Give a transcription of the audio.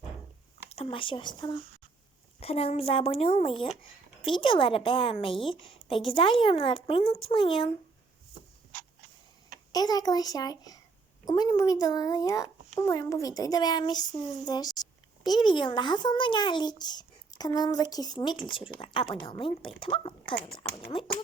Tamam, başlıyoruz, tamam. Kanalımıza abone olmayı, videoları beğenmeyi ve güzel yorumlar atmayı unutmayın. Evet arkadaşlar, umarım bu videoyu da beğenmişsinizdir. Bir videonun daha sonuna geldik. Kanalımıza kesinlikle çocuklar abone olmayı unutmayın, tamam mı? Kanalımıza abone olmayı unutmayın.